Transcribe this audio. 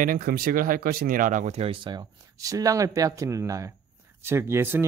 금식을 할 것이니라 라고 되어 있어요. 신랑을 빼앗기는 날, 즉 예수님.